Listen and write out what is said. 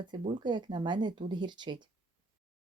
Цибулька, як на мене, тут гірчить.